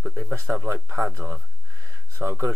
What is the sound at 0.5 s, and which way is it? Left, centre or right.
Speech, right.